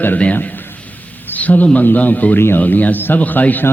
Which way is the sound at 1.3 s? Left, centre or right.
Left.